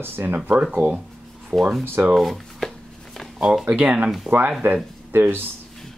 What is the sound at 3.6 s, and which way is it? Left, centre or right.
Speech, right.